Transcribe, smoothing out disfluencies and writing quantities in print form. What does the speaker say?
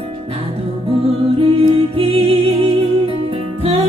나도 모르게.